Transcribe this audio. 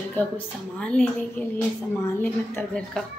घर का कुछ सामान लेने के लिए, सामान लेना था घर का।